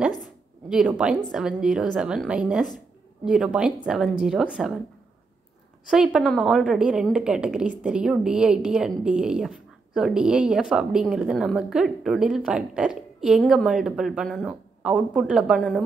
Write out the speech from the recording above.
0.707 minus 0.707. So இப்போ நம்ம already ரெண்டு கேட்டகரிஸ் தெரியும், DID and DIF. So DIF அப்படிங்கிறது நமக்கு டுடில் ஃபேக்டர் எங்கே மல்டிபிள் பண்ணணும், அவுட்புட்டில் பண்ணணும்.